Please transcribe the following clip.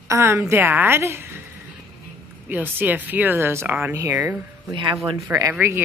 Dad. You'll see a few of those on here. We have one for every year.